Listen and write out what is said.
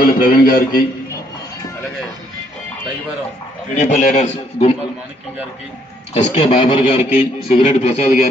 ప్రవీణ్ గారికి, అలాగే దైవరం TDP leaders Gummala మాణిక్యం గారికి, ఎస్కే బాబర్ గారికి, సిగిరెడ్డి ప్రసాద్ గారికి.